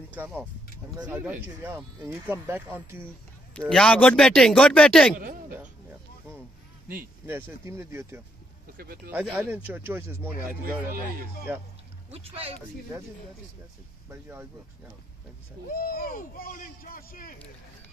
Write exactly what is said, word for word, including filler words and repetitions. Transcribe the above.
You climb off. And then I got you, yeah. And you come back onto the Yeah, good batting, good batting. Yeah, yeah. Mm. Nee. Yeah, so team the too. Okay, but I, I didn't cho- choice this morning. I had to go that way. Yeah. Which way? That's it, that's it, that's it. But yeah, it works. Yeah. That's it.